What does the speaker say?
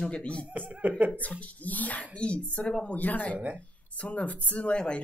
のけていい。いや、いい。それはもういらない。そうね。そんな普通の絵はい